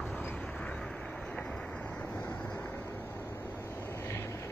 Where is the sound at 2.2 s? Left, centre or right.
Centre.